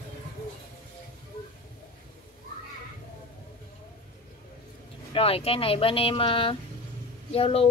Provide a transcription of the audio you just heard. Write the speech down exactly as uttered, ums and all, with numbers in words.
Rồi cây này bên em uh, giao lưu.